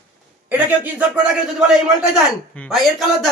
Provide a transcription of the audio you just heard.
এটা কেউ স্ক্রিনশট করে রাখে, যদি বলে এই মালটাই দেন বা এর কালার দেন।